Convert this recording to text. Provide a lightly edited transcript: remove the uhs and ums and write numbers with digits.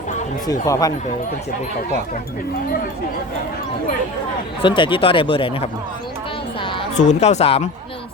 ผมซื้อพ่อพันธุ์ไปเป็นเสียไปเขาคอกกัน สนใจติดต่อได้เบอร์ใดนะครับ 093 093 1